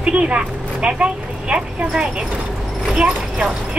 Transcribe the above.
次は太宰府市役所前です。市役所。